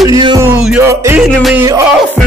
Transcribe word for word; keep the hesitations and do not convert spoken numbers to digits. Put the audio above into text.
You, your enemy off.